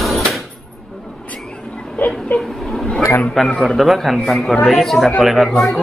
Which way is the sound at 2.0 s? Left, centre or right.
Left.